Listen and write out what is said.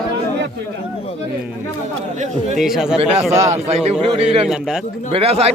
23,500 টাকা বিক্রি হলো এই নিলাম ডাক। বেটা।